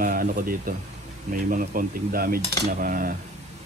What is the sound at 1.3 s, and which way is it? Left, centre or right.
Speech, right.